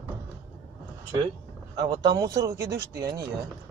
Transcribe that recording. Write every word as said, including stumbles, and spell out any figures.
Че? А вот там мусор выкидываешь ты, а не я.